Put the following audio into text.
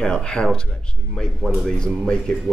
Out how to actually make one of these and make it work.